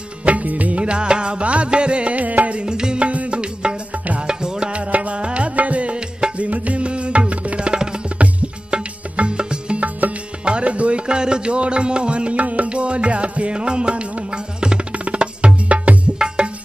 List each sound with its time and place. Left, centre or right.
0.2 s music: right
2.6 s music: right
6.3 s tabla: right
8.6 s music: right
9.8 s music: right
10.4 s music: right